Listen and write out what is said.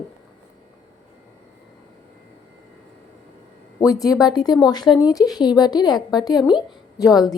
ওই যে বাটিতে মশলা নিয়েছি সেই বাটির এক বাটি আমি জল।